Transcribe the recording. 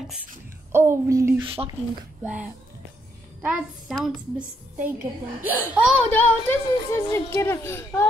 Holy fucking crap. That sounds mistaken. Oh no, this is gonna.